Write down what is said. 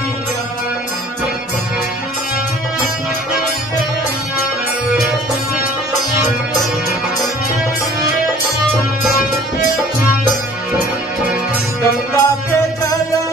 गंगा के जल।